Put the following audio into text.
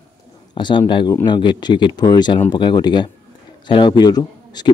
Assam ডাই group grade 3, grade 4 result সম্পৰ্কে। গতিকে চাই থাকক ভিডিঅ'টো। স্কিপ।